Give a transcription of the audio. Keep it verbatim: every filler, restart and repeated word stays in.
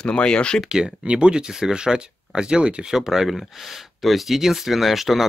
На мои ошибки, не будете совершать, а сделаете все правильно. То есть единственное, что надо